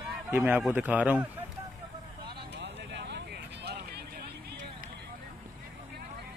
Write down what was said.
ये मैं आपको दिखा रहा हूँ।